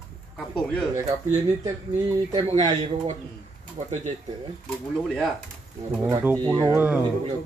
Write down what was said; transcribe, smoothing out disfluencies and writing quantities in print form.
Kapung je. Ya, kapung yang ni tembok ngai water jetted eh. 20 boleh lah. Oh, 20 lah. 20.